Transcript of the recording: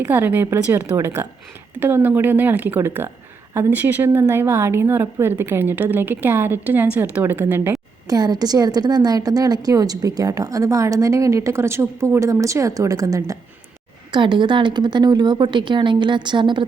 കറിവേപ്പില ചേർത്ത് കൊടുക്കുക. എന്നിട്ട് അതൊന്നും കൂടി ഒന്ന് ഇളക്കി കൊടുക്കുക. അതിനുശേഷം നന്നായി വാടിയെന്ന് ഉറപ്പ് വരുത്തി കഴിഞ്ഞിട്ട് അതിലേക്ക് ക്യാരറ്റ് ഞാൻ ചേർത്ത് കൊടുക്കുന്നുണ്ട്. ക്യാരറ്റ് ചേർത്തിട്ട് നന്നായിട്ടൊന്ന് ഇളക്കി യോജിപ്പിക്കുക കേട്ടോ. അത് വാടുന്നതിന് വേണ്ടിയിട്ട് കുറച്ച് ഉപ്പ് കൂടി നമ്മൾ ചേർത്ത് കൊടുക്കുന്നുണ്ട്. കടുക് താളിക്കുമ്പോൾ തന്നെ ഉലുവ പൊട്ടിക്കുകയാണെങ്കിൽ അച്ചാറിന്.